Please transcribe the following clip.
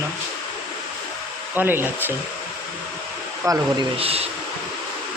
ভালোই লাগছে, ভালো পরিবেশ।